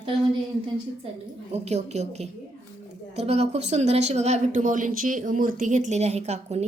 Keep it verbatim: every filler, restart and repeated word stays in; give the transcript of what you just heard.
आता म्हणजे इंटर्नशिप चालू आहे. Okay okay okay तर बघा, खूप सुंदर अशी बघा विठू माऊलींची मूर्ती घेतलेली आहे काकूनी.